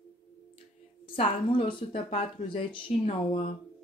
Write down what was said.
Psalmul 149.